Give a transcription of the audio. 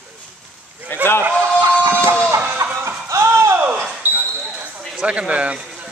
Hands up. Second down.